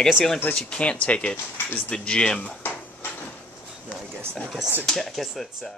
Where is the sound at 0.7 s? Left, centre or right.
Left.